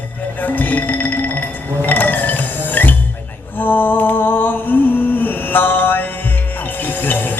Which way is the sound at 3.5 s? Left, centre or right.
Left.